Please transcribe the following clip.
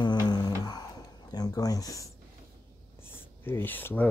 I'm going very slow.